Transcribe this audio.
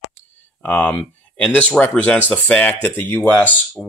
And this represents the fact that the U.S.